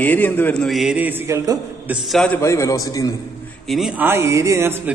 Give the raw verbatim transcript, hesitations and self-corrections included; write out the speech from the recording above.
Area എന്ത് വരുന്നു? Area is equal to discharge by velocity എന്ന് വരും. ഇനി ആ ഏരിയ ഞാൻ സ്പ്ലിറ്റ്.